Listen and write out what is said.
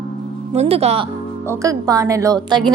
ముందుగా ఒక బాణెలో తగిన